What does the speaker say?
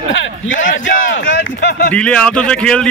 ढीले हाथों से खेल दिया।